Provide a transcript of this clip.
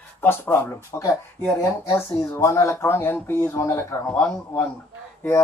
First problem. Okay, here NS is 1 electron, NP is 1 electron, 1 1. Here.